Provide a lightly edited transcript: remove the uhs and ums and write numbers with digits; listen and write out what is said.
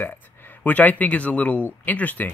Which I think is a little interesting.